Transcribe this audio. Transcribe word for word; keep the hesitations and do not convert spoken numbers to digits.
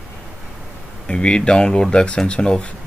We download the extension of.